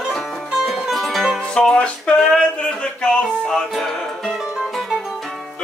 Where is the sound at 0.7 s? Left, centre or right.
Centre.